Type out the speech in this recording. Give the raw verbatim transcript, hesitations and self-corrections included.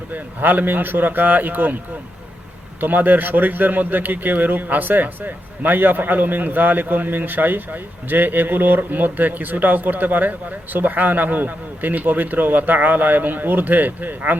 হাল মিন শুরাকাইকুম, তোমাদের শরীকদের মধ্যে কি কেউ এরূপ আছে, মাইয়াফআলু মিন যালিকুম মিন শাই, যে এগুলোর মধ্যে কিছুটাও করতে পারে। সুবহানাহু, তিনি পবিত্র, ওয়া তাআলা, এবং ঊর্ধ্বে।